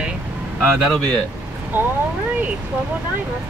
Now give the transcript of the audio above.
That'll be it. All right, 12:09. Let's